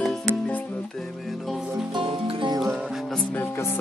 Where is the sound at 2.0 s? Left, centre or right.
Right.